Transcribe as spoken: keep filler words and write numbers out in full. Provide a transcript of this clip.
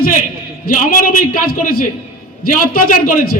যে অমানবিক কাজ করেছে, যে অত্যাচার করেছে।